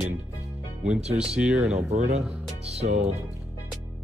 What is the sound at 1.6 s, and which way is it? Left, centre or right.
Speech, right.